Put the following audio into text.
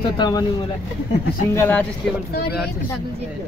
त नि मलाई सिङ्गल आर्टिस्ट, त्यो पनि ठुलो आर्टिस्ट।